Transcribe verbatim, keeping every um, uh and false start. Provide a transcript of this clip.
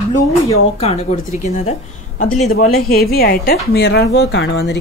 Blue യോക്കാണ് കൊടുത്തിരിക്കുന്നത്. അതിൽ ഇതുപോലെ ഹെവി ആയിട്ട് മിറർ വർക്കാണ് വന്നിരിക്കുന്നത്.